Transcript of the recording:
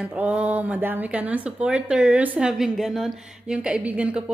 Oh, madami ka ng supporters, sabing ganon. Yung kaibigan ko po.